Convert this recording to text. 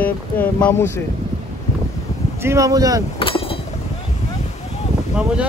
मामू से। जी मामू जान, मामू जान।